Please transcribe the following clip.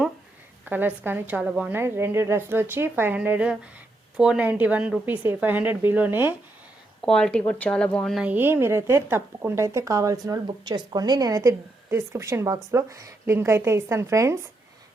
Colours కానీ చాలా బాగున్నాయి. రెండు డ్రెస్సులు వచ్చి 500, 491 రూపీస్, 500 బిలోనే. క్వాలిటీ కూడా చాలా బాగున్నాయి. మీరైతే తప్పకుండా అయితే కావాల్సిన వాళ్ళు బుక్ చేసుకోండి. నేనైతే డిస్క్రిప్షన్ బాక్స్లో లింక్ అయితే ఇస్తాను ఫ్రెండ్స్.